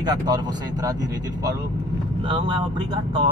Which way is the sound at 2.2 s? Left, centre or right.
Right.